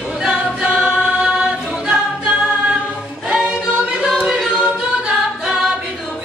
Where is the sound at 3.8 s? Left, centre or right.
Centre.